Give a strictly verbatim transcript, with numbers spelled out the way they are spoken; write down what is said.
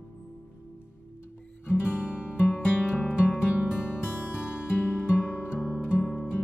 (no speech)